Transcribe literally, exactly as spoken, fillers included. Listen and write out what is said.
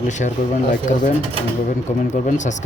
Share করবেন, like করবেন, করবেন, কমেন্ট করবেন, সাবস্ক্রাইব।